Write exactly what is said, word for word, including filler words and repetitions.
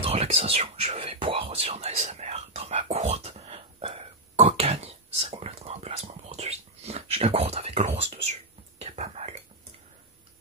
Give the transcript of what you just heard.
De relaxation, je vais boire aussi en A S M R dans ma gourde euh, Cocagne, c'est complètement un placement produit. J'ai la gourde avec l'ours dessus, qui est pas mal.